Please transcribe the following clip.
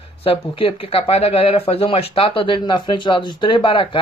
Sabe por quê? Porque é capaz da galera fazer uma estátua dele na frente lá dos Três Baracá.